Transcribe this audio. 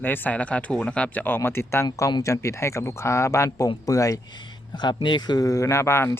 ไร้สายราคาถูกนะครับ จะออกมาติดตั้งกล้องวงจรปิดให้กับลูกค้าบ้านโป่งเปือย นะครับ นี่คือหน้าบ้าน